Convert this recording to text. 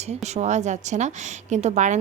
শোয়া যাচ্ছে না, কিন্তু।